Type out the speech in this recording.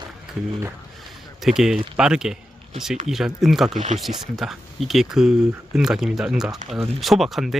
되게 빠르게 이제 이런 은각을 볼 수 있습니다. 이게 그 은각입니다. 은각. 소박한데.